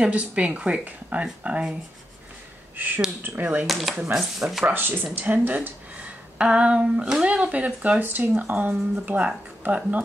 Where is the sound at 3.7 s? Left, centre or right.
Centre.